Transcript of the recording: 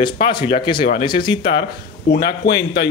Espacio, ya que se va a necesitar una cuenta y